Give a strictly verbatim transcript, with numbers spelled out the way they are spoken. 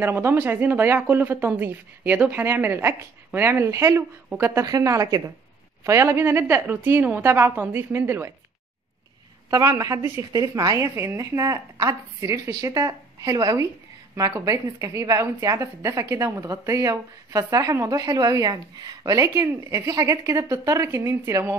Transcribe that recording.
رمضان مش عايزين نضيعه كله في التنظيف، يا دوب هنعمل الأكل ونعمل الحلو وكتر خيرنا على كده. فيلا بينا نبدا روتين ومتابعة وتنظيف من دلوقتي. طبعا محدش يختلف معايا في ان إحنا قعدة السرير في الشتاء حلوة قوي مع كوباية نسكافيه بقى وانتي قاعدة في الدفا كده ومتغطيه و... فالصراحه الموضوع حلو قوي يعني. ولكن في حاجات كده بتضطرك ان انت لو ما.